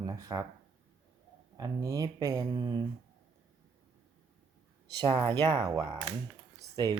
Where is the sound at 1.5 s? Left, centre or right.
Centre.